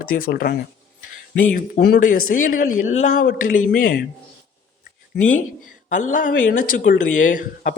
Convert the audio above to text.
சொல்கிறாங்க. நீ உன்னுடைய செயல்கள் எல்லாவற்றிலையுமே நீ அல்லாஹ்வை இணைச்சு கொள்றியே, அப்போ.